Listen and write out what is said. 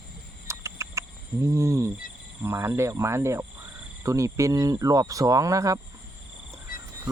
นี่หมานแล้วหมานแล้ว ตัวนี้เป็นรอบสองนะครับ